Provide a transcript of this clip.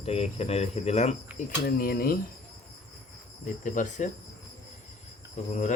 এটাকে এখানে রেখে দিলাম, এখানে নিয়ে নেই, দেখতে পারছেন তো বন্ধুরা।